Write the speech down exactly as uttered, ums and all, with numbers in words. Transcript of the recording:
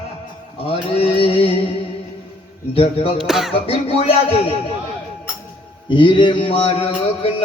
અરે દ- ક- આ કબીર બોલ્યા છે, હીરે માર્ગ.